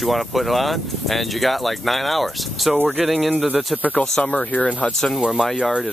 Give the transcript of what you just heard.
You want to put it on, and you got like 9 hours. So we're getting into the typical summer here in Hudson where my yard